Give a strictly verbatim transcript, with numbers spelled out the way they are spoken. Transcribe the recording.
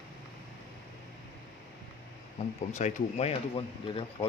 มันผมใส่ถูกไหมอะทุกคน เดี๋ยวเดี๋ยวขอ